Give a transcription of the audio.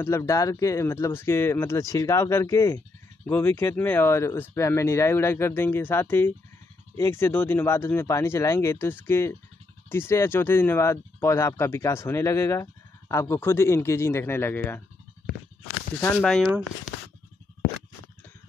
मतलब डाल के मतलब उसके मतलब छिड़काव करके गोभी खेत में और उस पर हमें निराई उड़ाई कर देंगे। साथ ही 1 से 2 दिन बाद उसमें पानी चलाएंगे तो उसके तीसरे या चौथे दिन बाद पौधा आपका विकास होने लगेगा, आपको खुद ही इंक्रीजिंग देखने लगेगा। किसान भाइयों।